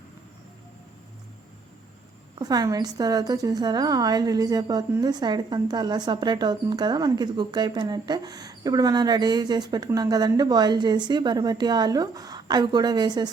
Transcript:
ఒక 5 మినిట్స్ తర్వాత చూసారా, ఆయిల్ రిలీజ్ అయిపోతుంది, సైడ్కి అంతా అలా సపరేట్ అవుతుంది కదా, మనకి ఇది కుక్ అయిపోయినట్టే. ఇప్పుడు మనం రెడీ చేసి పెట్టుకున్నాం కదండి బాయిల్ చేసి బరబటి ఆలు, అవి కూడా వేసేసుకుందాం.